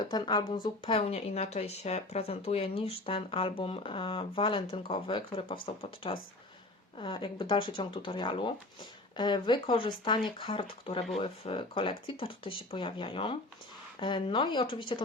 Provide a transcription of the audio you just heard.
Ten album zupełnie inaczej się prezentuje niż ten album walentynkowy, który powstał podczas jakby dalszy ciąg tutorialu. Wykorzystanie kart, które były w kolekcji, też tutaj się pojawiają. No i oczywiście to